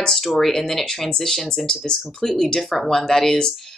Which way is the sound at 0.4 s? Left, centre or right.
Centre.